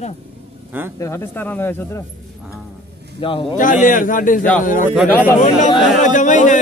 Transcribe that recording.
हैं? तेरा 17.5 दा होया सी उधर। हां। जा हो। चल यार, 17.5 जमा ही।